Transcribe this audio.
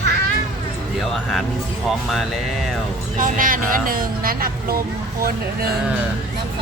เดี๋ยวอาหารพร้อมมาแล้ว ข้าวหน้าเนื้อหนึ่งน้ำอัดลมคนหนึ่งน้ำ